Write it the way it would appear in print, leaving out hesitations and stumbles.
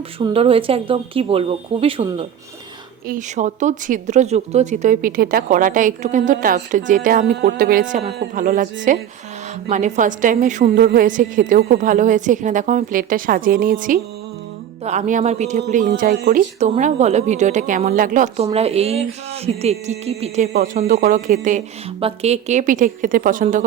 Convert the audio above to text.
সুন্দর হয়েছে একদম, কি বলবো, খুবই সুন্দর। এই শত ছিদ্রযুক্ত চিতই পিঠেটা করাটা একটু কিন্তু টাফ, যেটা আমি করতে পেরেছি আমার খুব ভালো লাগছে। মানে ফার্স্ট টাইমে সুন্দর হয়েছে, খেতেও খুব ভালো হয়েছে। এখানে দেখো আমি প্লেটটা সাজিয়ে নিয়েছি। তো আমি আমার পিঠেগুলো এনজয় করি। তোমরা বলো ভিডিওটা কেমন লাগলো, তোমরা এই শীতে কী কী পিঠে পছন্দ করো খেতে, বা কে কে পিঠে খেতে পছন্দ করো।